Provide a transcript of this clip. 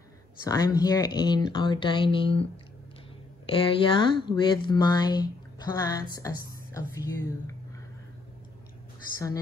So I'm here in our dining area with my plants as a view. So.